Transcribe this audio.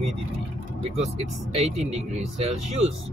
Humidity because it's 18 degrees Celsius.